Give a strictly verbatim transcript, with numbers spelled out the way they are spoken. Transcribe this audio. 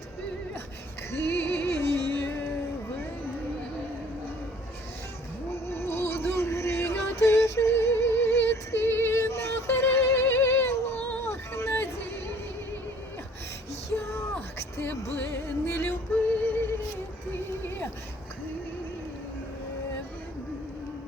Києве мій. Буду мріяти жити на крилах надій, як тебе не любити, Києве мій.